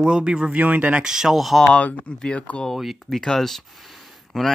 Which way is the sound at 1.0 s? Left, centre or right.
Centre.